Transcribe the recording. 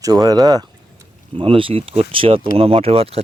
ভাইরা, মানুষ ঈদ করছে আর তোমরা মাঠে ভাত খাচ্ছ।